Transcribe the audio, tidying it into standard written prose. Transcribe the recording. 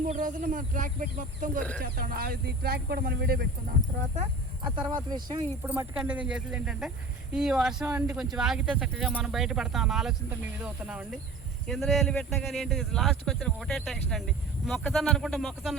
3 రోజులు మనం ట్రాక్ పెట్టి మొత్తం గోపిచ్చేస్తాం. అది ట్రాక్ కూడా మనం వీడియో పెట్టుకుందాం తర్వాత. ఆ తర్వాత విషయం ఇప్పుడు మట్టుకండి నేను చేసేది ఏంటంటే, ఈ వర్షం అండి కొంచెం ఆగితే చక్కగా మనం బయటపడతాం అన్న ఆలోచనతో మేము ఇది అవుతున్నామండి. ఎందులో వెళ్ళి పెట్టినా కానీ ఏంటి లాస్ట్కి వచ్చిన ఒకటే టెన్షన్ అండి. మొక్కజొన్న అనుకుంటే మొక్కజొన్న.